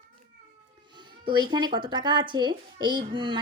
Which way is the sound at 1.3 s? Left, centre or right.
Centre.